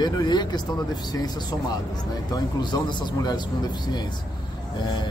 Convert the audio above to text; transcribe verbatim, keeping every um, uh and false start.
E a questão da deficiência somadas, né? Então a inclusão dessas mulheres com deficiência. É,